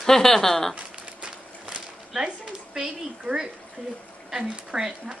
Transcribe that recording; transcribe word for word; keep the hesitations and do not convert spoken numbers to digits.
Licensed baby group, I mean print.